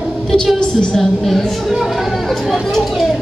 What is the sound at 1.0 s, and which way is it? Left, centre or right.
Speech, centre.